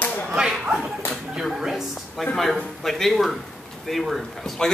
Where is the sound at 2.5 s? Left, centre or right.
Centre.